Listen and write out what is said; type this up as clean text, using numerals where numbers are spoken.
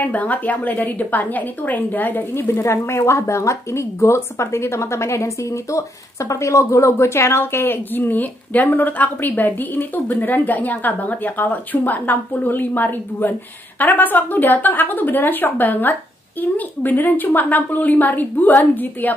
Keren banget ya, mulai dari depannya ini tuh renda dan ini beneran mewah banget. Ini gold seperti ini teman-teman ya, dan sini tuh seperti logo-logo channel kayak gini. Dan menurut aku pribadi ini tuh beneran gak nyangka banget ya kalau cuma 65 ribuan. Karena pas waktu datang aku tuh beneran shock banget. Ini beneran cuma 65 ribuan gitu ya.